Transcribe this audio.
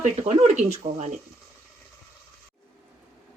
పెట్టుకొని ఉడికించుకోవాలి.